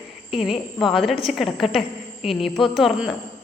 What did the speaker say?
ഇനി വാതിലടിച്ച് കിടക്കട്ടെ, ഇനിയിപ്പോൾ തുറന്ന്.